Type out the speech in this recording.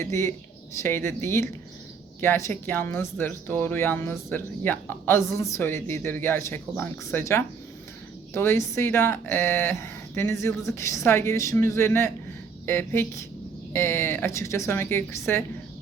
Şeyde değil, gerçek yalnızdır, doğru yalnızdır. Ya, azın söylediğidir gerçek olan kısaca. Dolayısıyla Deniz Yıldızı kişisel gelişim üzerine pek açıkça söylemek gerekirse.